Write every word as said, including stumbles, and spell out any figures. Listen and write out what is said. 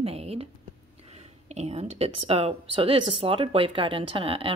Made. And it's uh, so it is a slotted waveguide antenna, and